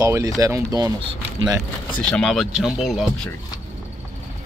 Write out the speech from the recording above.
Qual eles eram donos, né? Se chamava Jumbo Luxury.